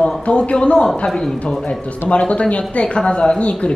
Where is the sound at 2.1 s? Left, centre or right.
Left.